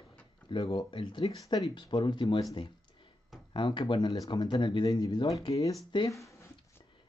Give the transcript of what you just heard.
Luego el Trickster y pues por último este. Aunque bueno, les comenté en el video individual que este